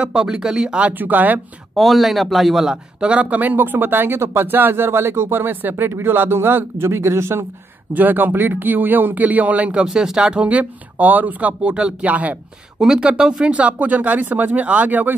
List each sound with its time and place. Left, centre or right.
0.0 s speech: centre
0.9 s speech: right
1.8 s a man's voice: centre
3.0 s speech: right
4.2 s speech: right
5.9 s a man's voice: right
7.9 s speech: right
9.8 s speech: centre
10.5 s speech: right
11.6 s speech: right
12.7 s speech: centre
13.5 s speech: right